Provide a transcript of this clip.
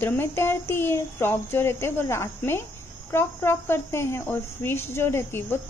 में तैरती है। फ्रॉग जो रहते हैं वो रात में क्रॉक क्रॉक करते हैं और फिश जो रहती है वो।